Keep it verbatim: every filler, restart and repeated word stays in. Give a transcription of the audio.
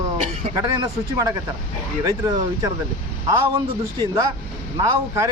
ಘಟನೆಯನ್ನು ಸೃಷ್ಟಿ ಮಾಡಕತ್ತಾರ ಈ ರೈತರ ವಿಚಾರದಲ್ಲಿ. ಆ ಒಂದು ದೃಷ್ಟಿಯಿಂದ ನಾವು ಕಾರ್ಯ.